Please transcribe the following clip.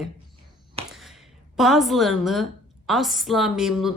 Bazılarını asla memnun